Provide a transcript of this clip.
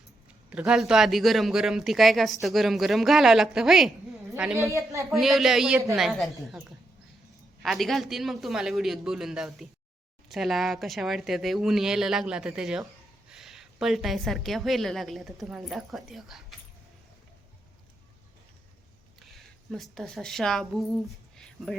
तर घालतो आधी गरम गरम. ती काय काय असतं, गरम गरम घालावं लागतं होय. आणि मग येत नाही, नेवल्या येत नाही. माघारी. हा का? आधी घालतीन, मग तुम्हाला व्हिडिओत बोलून दावते. चला, कशा वाटते ते. ऊन यायला लागलं आता त्याच्यावर, पलटायसारख्या व्हायला लागल्या. तर तुम्हाला दाखवते का मस्त असा शाबू.